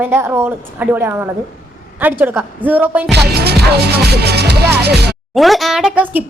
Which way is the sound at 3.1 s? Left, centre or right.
Right.